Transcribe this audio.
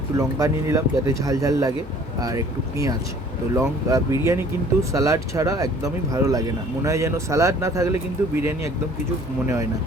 একটু লঙ্কা নিয়ে নিলাম যাতে ঝাল ঝাল লাগে, আর একটু পেঁয়াজ। তো লঙ্কা বিরিয়ানি কিন্তু স্যালাড ছাড়া একদমই ভালো লাগে না, মনে হয় যেন স্যালাড না থাকলে কিন্তু বিরিয়ানি একদম কিছু মনে হয় না।